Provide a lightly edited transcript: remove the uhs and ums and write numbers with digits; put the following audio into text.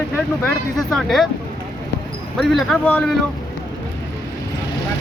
నువ్వు బయట తీసేస్తా అంటే మరి వీళ్ళు ఎక్కడ పోవాలి వీళ్ళు?